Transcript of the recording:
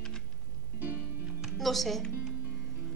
No sé.